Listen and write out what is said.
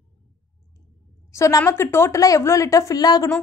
So நமக்கு டோட்டலாக எவ்வளோ லிட்டர் ஃபில் ஆகணும்?